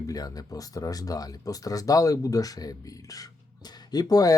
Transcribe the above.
А не постраждалі. Постраждалих буде ще більше. І по